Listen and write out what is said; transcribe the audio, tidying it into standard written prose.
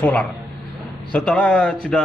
Solar. Setelah